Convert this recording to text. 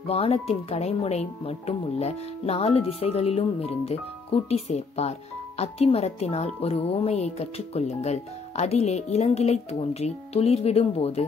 வானத்தின் கடைமுனை மட்டும் உள்ள 4 திசைகளிலும் இருந்து கூட்டி சேர்ப்பார். அத்திமரத்தினால் ஒரு உவமையை கற்றுக்கொள்ளுங்கள். அதிலே இளங்கிளை தோன்றி துளிர்விடும் போது.